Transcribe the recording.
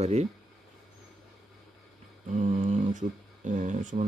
পারি সমান।